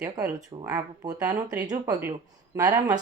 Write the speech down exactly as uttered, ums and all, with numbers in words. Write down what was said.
કરું છું. આ પોતાનું ત્રીજું પગલું મારા.